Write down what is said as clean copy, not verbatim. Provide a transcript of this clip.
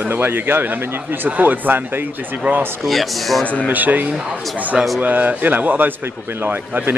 And the way you're going, I mean, you supported Plan B, Dizzee Rascal, Yes. Florence and the Machine. So, you know, what have those people been like? They've been